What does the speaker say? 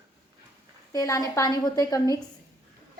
तेल आणि पाणी होतंय का मिक्स?